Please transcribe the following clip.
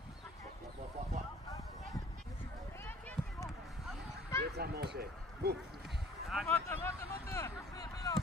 Jetzt haben wir es. Gut.